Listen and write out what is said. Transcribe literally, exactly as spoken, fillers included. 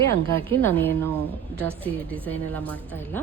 ಹಂಗಾಗಿ ನಾನೇನು ಜಾಸ್ತಿ ಡಿಸೈನ್ ಎಲ್ಲ ಮಾಡ್ತಾ ಇಲ್ಲ.